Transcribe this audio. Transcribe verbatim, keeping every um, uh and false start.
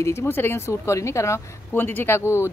ଦେଇଛି। ମୁଁ ସେଇଟା କିନ୍ତୁ ସୁଟ୍ କରିନି, କାରଣ କୁହନ୍ତି ଯେ କାହାକୁ।